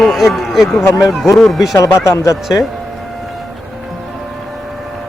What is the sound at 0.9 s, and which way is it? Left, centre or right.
Speech, centre.